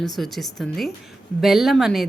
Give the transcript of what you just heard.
సూచిస్తుంది. బెల్లం అనేది.